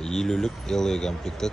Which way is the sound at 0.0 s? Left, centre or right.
Centre.